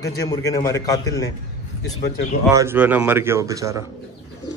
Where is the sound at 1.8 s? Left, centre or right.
Left.